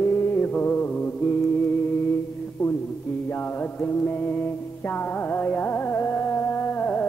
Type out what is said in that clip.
होगी, उनकी याद में शायद।